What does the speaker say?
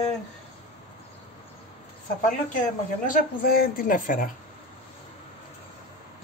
Θα βάλω και μαγιονέζα που δεν την έφερα.